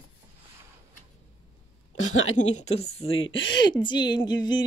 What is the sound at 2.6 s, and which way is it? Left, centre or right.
Speech, left.